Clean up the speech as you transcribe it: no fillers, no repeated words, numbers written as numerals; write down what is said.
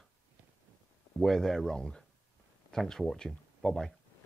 Where they're wrong. Thanks for watching. Bye-bye.